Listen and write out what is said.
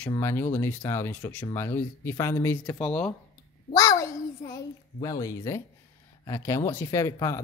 Manual, the new style of instruction manual. Do you find them easy to follow? Well easy. Well easy. Okay, and what's your favourite part of